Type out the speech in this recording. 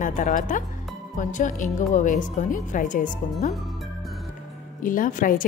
తర్వాత కొంచెం ఇంగువ వేసుకొని ఫ్రై చేసుకుందాం. ఇలా ఫ్రై.